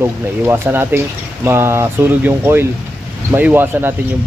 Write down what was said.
Naiwasan natin masunog yung coil. Maiwasan natin yung